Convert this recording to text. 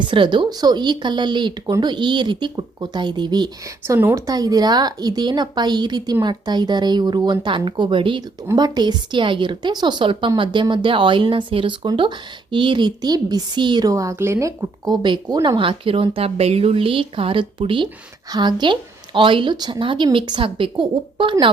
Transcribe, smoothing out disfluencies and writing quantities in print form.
ಹೆಸರದು. So ಈ ಕಲ್ಲಲ್ಲಿ ಇಟ್ಕೊಂಡು ಈ ರೀತಿ ಕುಟ್ಕೋತಾ ಇದ್ದೀವಿ. ಸೊ ನೋಡ್ತಾ ಇದ್ದೀರಾ, ಇದೇನಪ್ಪ ಈ ರೀತಿ ಮಾಡ್ತಾ ಇದ್ದಾರೆ ಇವರು ಅಂತ ಅನ್ಕೋಬೇಡಿ, ಇದು ತುಂಬ ಟೇಸ್ಟಿಯಾಗಿರುತ್ತೆ. ಸೊ ಸ್ವಲ್ಪ ಮಧ್ಯೆ ಮಧ್ಯೆ ಆಯಿಲ್ನ ಸೇರಿಸ್ಕೊಂಡು ಈ ರೀತಿ ಬಿಸಿ ಇರೋ ಆಗಲೇ ಕುಟ್ಕೋಬೇಕು. ನಾವು ಹಾಕಿರೋಂಥ ಬೆಳ್ಳುಳ್ಳಿ, ಖಾರದ ಪುಡಿ ಹಾಗೆ ಆಯಿಲು ಚೆನ್ನಾಗಿ ಮಿಕ್ಸ್ ಆಗಬೇಕು. ಉಪ್ಪು ನಾವು.